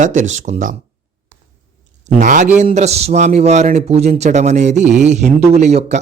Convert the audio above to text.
తెలుసుకుందాం. నాగేంద్రస్వామి వారిని పూజించడం అనేది హిందువుల యొక్క